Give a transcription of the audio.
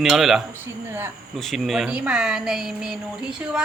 เนื้อเลยเหรอ ลูกชิ้นเนื้อ ลูกชิ้นเนื้อ วันนี้มาในเมนูที่ชื่อว่า